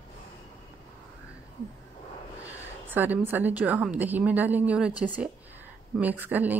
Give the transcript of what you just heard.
सारे मसाले जो हम दही में डालेंगे और अच्छे से मिक्स कर लेंगे।